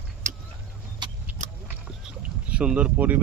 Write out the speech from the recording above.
সুন্দর পরিবেশ।